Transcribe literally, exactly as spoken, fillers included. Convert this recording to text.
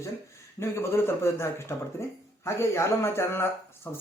ನಿಮಗೆ ಮೊದಲು ತಲುಪದಂತ ಹೇಳಕ್ಕೆ ಇಷ್ಟಪಡ್ತೀನಿ. ಹಾಗೆ ಯಾರೆಲ್ಲ ನನ್ನ ಚಾನಲ್ನ.